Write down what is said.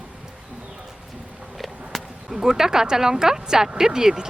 গোটা কাঁচা লঙ্কা 4টে দিয়ে দিলাম।